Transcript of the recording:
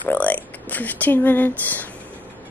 For like 15 minutes.